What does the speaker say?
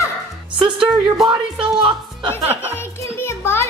Sister, your body fell off. It's okay, it can be a body.